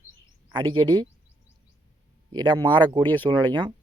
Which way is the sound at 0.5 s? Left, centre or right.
Centre.